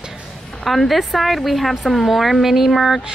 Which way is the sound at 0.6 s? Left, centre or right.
Centre.